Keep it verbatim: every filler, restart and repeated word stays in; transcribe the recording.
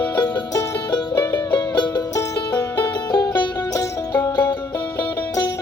(no speech)